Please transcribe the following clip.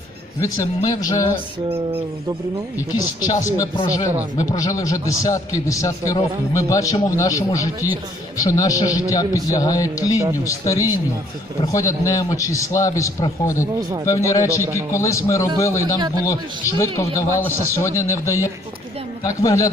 Дивіться, ми вже У нас в Добрій новині якийсь час ми прожили. Ми прожили вже десятки і десятки років. Ми бачимо в нашому житті, що наше життя підлягає тлінню, старінню. Приходять немочі, слабість приходить. Певні речі, які колись ми робили, і нам було швидко вдавалося, сьогодні не вдає. Так виглядає.